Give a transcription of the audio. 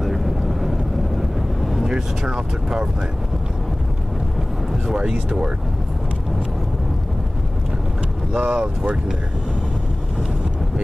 And here's the turn off to the power plant. This is where I used to work. Loved working there.